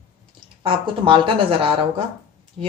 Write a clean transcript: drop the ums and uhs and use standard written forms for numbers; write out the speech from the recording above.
आपको तो माल्टा नज़र आ रहा होगा। ये।